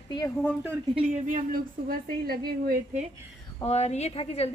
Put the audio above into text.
ये home tour के लिए भी हम लोग सुबह से ही लगे हुए थे और ये था कि जल्दी।